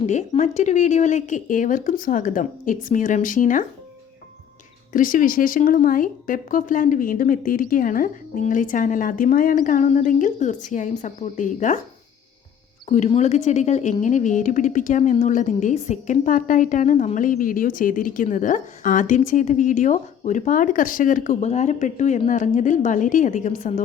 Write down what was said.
മറ്റൊരു വീഡിയോയിലേക്ക് ഏവർക്കും സ്വാഗതം. It's me Ramsheena. കൃഷി വിശേഷങ്ങളുമായി പെപ്കോ ലാൻഡ് വീണ്ടും എത്തിയിരിക്കുകയാണ്. നിങ്ങൾ ഈ ചാനൽ ആദ്യമായാണ് കാണുന്നതെങ്കിൽ തീർച്ചയായും സപ്പോർട്ട് ചെയ്യുക. കുരുമുളക് ചെടികൾ എങ്ങനെ വേരുപിടിപ്പിക്കാം എന്നുള്ളതിന്റെ സെക്കൻഡ് പാർട്ടായിട്ടാണ് നമ്മൾ ഈ വീഡിയോ ചെയ്തിരിക്കുന്നത്. ആദ്യം ചെയ്ത വീഡിയോ ഒരുപാട് കർഷകർക്ക് ഉപകാരപ്പെട്ടു എന്നറിഞ്ഞതിൽ വളരെയധികം സന്തോഷം.